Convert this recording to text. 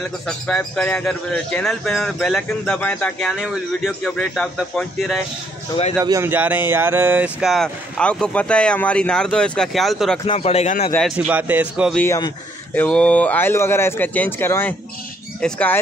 को सब्सक्राइब करें, अगर चैनल पर बेल आइकन दबाएं ताकि आने वाली वीडियो की अपडेट आप तक पहुंचती रहे। तो गाइस अभी हम जा रहे हैं यार, इसका आपको पता है हमारी नार्दो, इसका ख्याल तो रखना पड़ेगा ना, जाहिर सी बात है। इसको भी हम वो आयल वगैरह इसका चेंज करवाएं, इसका आयल।